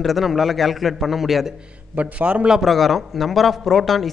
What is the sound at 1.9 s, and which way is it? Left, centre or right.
Speech, right.